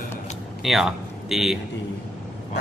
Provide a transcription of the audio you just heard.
นี่เหรอ ดี ดี